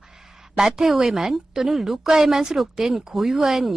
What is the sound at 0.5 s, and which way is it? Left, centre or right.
Speech, centre.